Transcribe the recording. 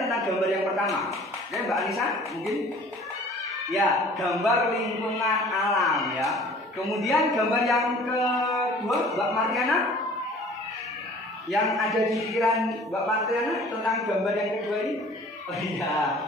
Tentang gambar yang pertama. Ya, Mbak Anissa mungkin? Ya, gambar lingkungan alam ya. Kemudian gambar yang kedua, Mbak Martiana, yang ada di pikiran Mbak Martiana tentang gambar yang kedua ini? Oh iya.